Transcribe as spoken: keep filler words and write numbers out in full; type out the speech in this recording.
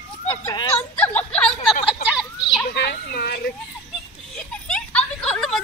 अभी कौन।